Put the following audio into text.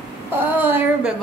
Oh, I remember.